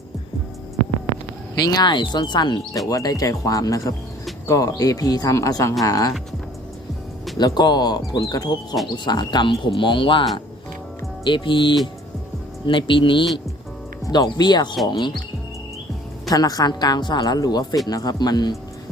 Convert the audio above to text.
ง่ายๆ สั้นๆ แต่ว่าได้ใจความนะครับ ก็ AP ทำอสังหา แล้วก็ผลกระทบของอุตสาหกรรมผมมองว่า AP ในปีนี้ดอกเบี้ยของธนาคารกลางสหรัฐหรือว่าเฟดนะครับ มัน